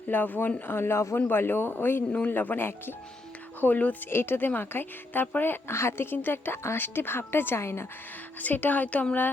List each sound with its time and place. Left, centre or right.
0.1 s a woman's voice: left
4.1 s speech: left
8.4 s a woman's voice: left